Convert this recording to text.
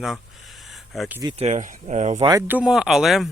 На квіти Вайдума, але